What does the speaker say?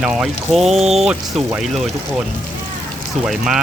น้อยโคตรสวยเลยทุกคน สวยมาก